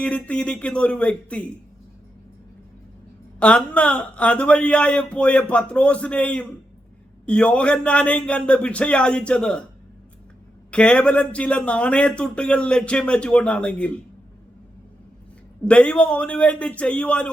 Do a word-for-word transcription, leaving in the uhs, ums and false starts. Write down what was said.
ഇരുത്തിയിരിക്കുന്ന ഒരു വ്യക്തി അന്ന് അതുവഴിയായി പോയ പത്രോസിനെയും യോഹന്നാനെയും കണ്ട് ഭിക്ഷയാചിച്ചത് കേവലം ചില നാണയത്തുട്ടുകൾ ലക്ഷ്യം വെച്ചുകൊണ്ടാണെങ്കിൽ, ദൈവം അവന് വേണ്ടി ചെയ്യുവാൻ.